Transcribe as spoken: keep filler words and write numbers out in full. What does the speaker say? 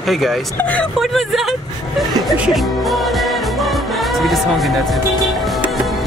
Hey guys. What was that? So we just honk and that's it.